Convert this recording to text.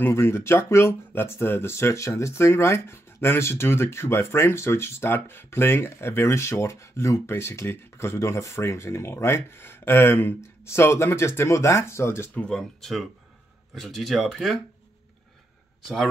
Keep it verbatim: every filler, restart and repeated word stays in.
Moving the jog wheel, that's the, the search on this thing, right? Then it should do the cue by frame, so it should start playing a very short loop, basically, because we don't have frames anymore, right? Um, so let me just demo that. So I'll just move on to Virtual D J up here. So I